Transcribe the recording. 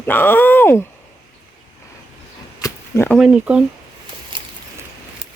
เอา เดี๋ยวเอาไว้นี่ก่อน